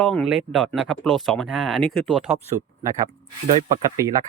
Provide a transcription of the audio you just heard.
ล้อง Red Dot นะครับ Pro 2005 อันนี้คือตัวท็อปสุดนะครับ โดยปกติราคา